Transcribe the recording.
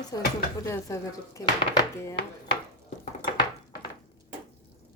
소스 뿌려서 그렇게 먹을게요.